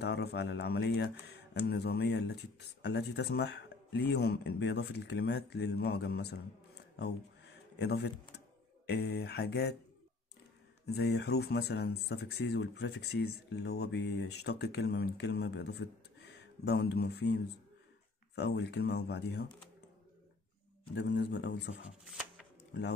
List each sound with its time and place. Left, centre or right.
0.0 s speech: left
7.0 s a sound: left
8.8 s speech: left
10.9 s speech: left
20.9 s speech: left